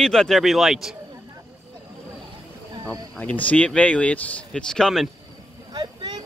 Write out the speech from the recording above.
Let there be light. Oh, I can see it vaguely. It's coming.